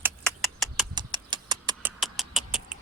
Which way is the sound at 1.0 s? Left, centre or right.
Centre.